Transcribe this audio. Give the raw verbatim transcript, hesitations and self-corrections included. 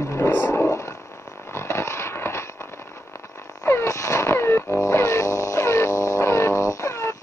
Ángulos.